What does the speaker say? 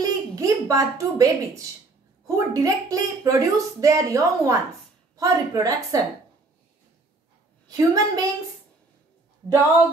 Give birth to babies who directly produce their young ones for reproduction. Human beings, dog.